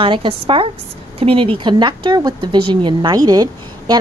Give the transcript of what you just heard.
Monica Sparks, Community Connector with Division United, and